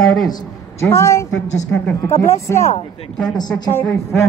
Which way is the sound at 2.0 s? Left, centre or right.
Left.